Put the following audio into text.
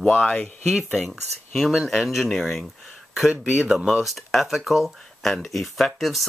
Why he thinks human engineering could be the most ethical and effective.